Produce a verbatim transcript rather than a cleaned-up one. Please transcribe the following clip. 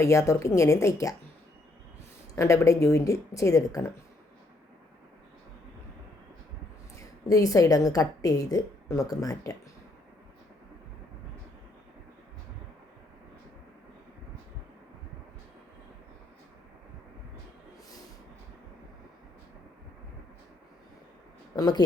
വയ്യാത്തവർക്ക് ഇങ്ങനെയും തയ്ക്കാം. അതുകൊണ്ട് ഇവിടെ ജോയിൻറ്റ് ചെയ്തെടുക്കണം. ഇത് ഈ സൈഡ് അങ്ങ് കട്ട് ചെയ്ത് നമുക്ക് മാറ്റാം. നമുക്ക്.